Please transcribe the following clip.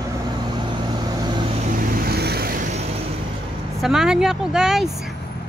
Samahan niyo ako, guys.